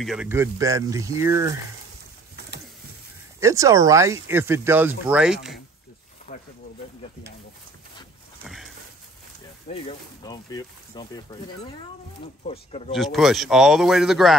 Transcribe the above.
We got a good bend here. It's all right if it does break. Just flex it a little bit and get the angle. Yeah. There you go. Don't be afraid. Is it in there all the way? No, push. Gotta go all the way to Just push all the way to the ground.